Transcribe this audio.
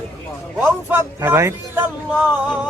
হ্যাঁ ভাই।